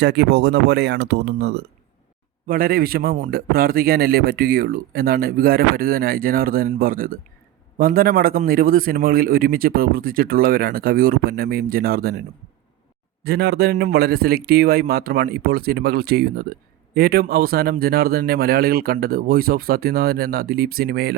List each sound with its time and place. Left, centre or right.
0.0 s speech: right
13.2 s speech: right